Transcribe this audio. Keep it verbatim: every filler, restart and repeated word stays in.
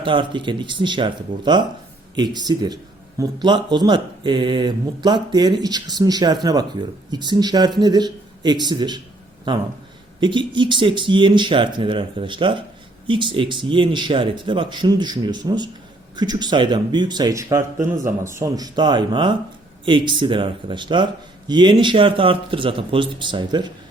Artı iken x'in işareti burada eksidir. Mutlak, o zaman e, mutlak değerin iç kısmının işaretine bakıyorum. X'in işareti nedir? Eksidir. Tamam. Peki x eksi y'nin işareti nedir arkadaşlar? X eksi y'nin işareti de bak şunu düşünüyorsunuz. Küçük sayıdan büyük sayı çıkarttığınız zaman sonuç daima eksidir arkadaşlar. Y'nin işareti artıdır, zaten pozitif bir sayıdır.